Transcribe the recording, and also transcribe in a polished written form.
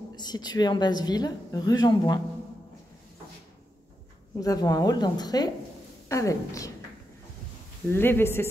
Situé en basse-ville, rue Jean-Bouin. Nous avons un hall d'entrée avec les WC.